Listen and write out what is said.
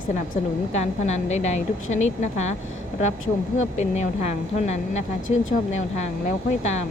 สนับสนุนการพนันใดๆทุกชนิดนะคะ รับชมเพื่อเป็นแนวทางเท่านั้นนะคะ ชื่นชอบแนวทางแล้วค่อยตาม